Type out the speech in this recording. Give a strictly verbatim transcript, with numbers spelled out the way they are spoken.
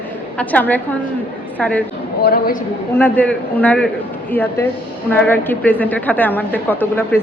আচ্ছা, আমরা এখন স্যারের ওরা বলছে। ওনাদের ওনার ইয়াতে ওনার আর কি প্রেজেন্টের খাতায় আমাদের কতগুলো।